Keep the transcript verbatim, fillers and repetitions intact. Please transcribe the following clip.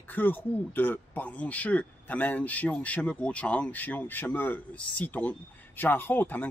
客户的办公室，他们使用什么过程，使用什么系统，然后他们。